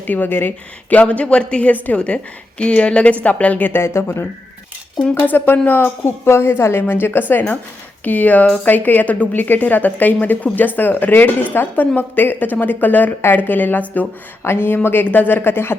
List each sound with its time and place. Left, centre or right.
0.0 s speech: left
0.9 s a woman's voice: left
3.7 s speech: left
5.1 s speech: left
14.4 s speech: left